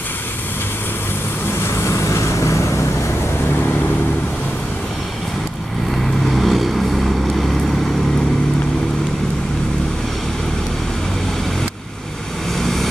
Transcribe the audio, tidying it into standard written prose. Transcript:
(no speech)